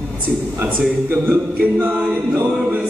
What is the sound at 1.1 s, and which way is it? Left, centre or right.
A capella, right.